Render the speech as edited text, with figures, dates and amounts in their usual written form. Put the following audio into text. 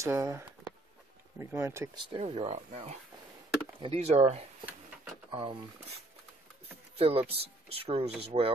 We're going to take the stereo out now. And these are Phillips screws as well.